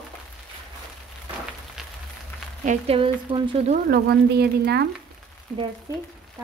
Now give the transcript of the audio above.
1 table spoon শুধু লবণ দিয়ে দিলাম। That's it.